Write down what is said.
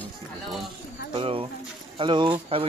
Hello. Hello. Hello. How are